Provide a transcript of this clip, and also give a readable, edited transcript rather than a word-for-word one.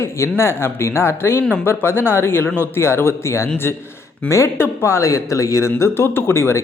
என்ன அப்படின்னா, train number 16765 மேட்டுப்பாளையத்தில் இருந்து தூத்துக்குடி வரைக்கும்.